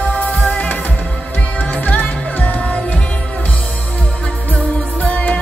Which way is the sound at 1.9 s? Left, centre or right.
Left.